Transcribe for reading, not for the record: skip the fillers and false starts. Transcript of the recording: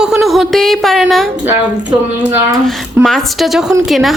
কখনো হতেই পারে না। একদম না। মাছটা যখন কেনা